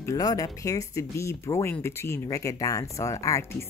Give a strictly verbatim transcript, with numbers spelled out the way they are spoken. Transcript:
Blood appears to be brewing between reggae dancehall artist.